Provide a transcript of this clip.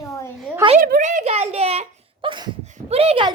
Hayır, buraya geldi. Bak, buraya geldi.